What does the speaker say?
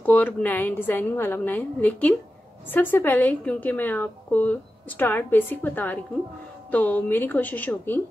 Core बनाएं, designing वाला बनाएं। लेकिन सबसे पहले क्योंकि मैं आपको स्टार्ट बेसिक बता रही हूँ तो मेरी कोशिश होगी।